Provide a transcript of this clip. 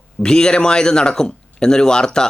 ഭീകരമായത് നടക്കും എന്നൊരു വാർത്ത.